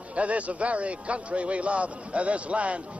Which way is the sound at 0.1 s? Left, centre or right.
Right.